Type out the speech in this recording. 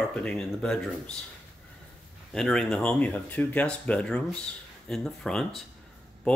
Carpeting in the bedrooms. Entering the home, you have two guest bedrooms in the front.